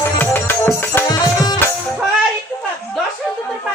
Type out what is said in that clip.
একটু 10 তোর।